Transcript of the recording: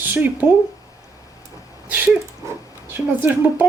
3,5? 3? Trzyma coś mu.